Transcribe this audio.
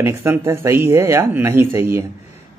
Connection है सही है या नहीं सही है।